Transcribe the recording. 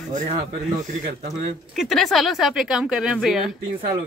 और यहाँ पर नौकरी करता हूँ। कितने सालों से आप ये काम कर रहे हैं भैया? 3 साल हो।